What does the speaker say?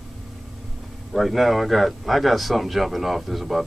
Right now, I got something jumping off that's about